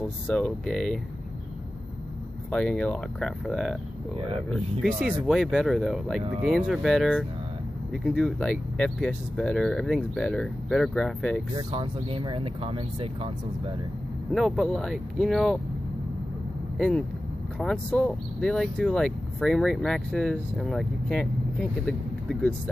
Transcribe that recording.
Is so gay. Probably gonna get a lot of crap for that, but whatever. PC's way better though. Like, the games are better. You can do like FPS is better. Everything's better. Better graphics. If you're a console gamer, in the comments say console's better. No, but like, you know, in console they like do like frame rate maxes, and like you can't get the good stuff.